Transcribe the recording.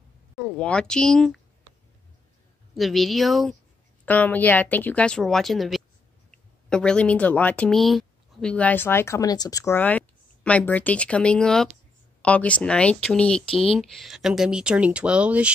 For watching the video. Yeah, thank you guys for watching the video. It really means a lot to me. Hope you guys like, comment, and subscribe. My birthday's coming up, August 9th, 2018. I'm going to be turning 12 this year.